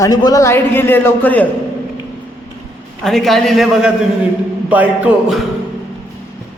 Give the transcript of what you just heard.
आणि बोला लाईट गेली आहे, लवकर ये. आणि काय लिहिले बघा तुम्ही नीट, बायको.